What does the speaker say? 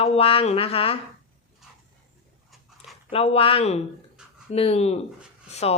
ระวังนะคะ ระวัง 1 2